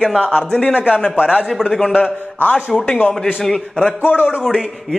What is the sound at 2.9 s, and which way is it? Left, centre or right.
Speech, centre.